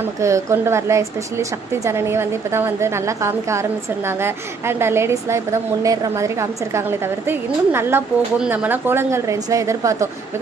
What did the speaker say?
நமக்கு கொண்டு வரல. எஸ்பெஷலி சக்தி ஜனனியை வந்து இப்போ தான் வந்து நல்லா காமிக்க ஆரம்பிச்சிருந்தாங்க. அண்ட் லேடிஸ்லாம் இப்போ தான் முன்னேறுற மாதிரி காமிச்சிருக்காங்களே தவிர்த்து இன்னும் நல்லா போகும். நம்மளாம் கோலங்கள் ரேஞ்சில் எதிர்பார்த்தோம்.